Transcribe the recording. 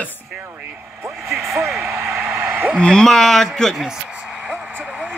My goodness.